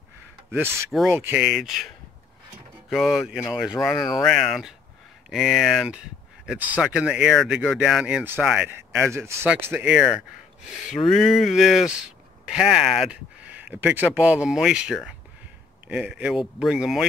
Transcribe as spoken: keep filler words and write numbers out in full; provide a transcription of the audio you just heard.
This squirrel cage goes, you know, is running around, and it's sucking the air to go down inside. As it sucks the air through this pad, it picks up all the moisture. It, it will bring the moisture.